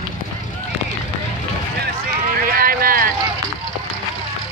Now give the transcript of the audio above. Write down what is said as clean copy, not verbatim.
Amy Imat.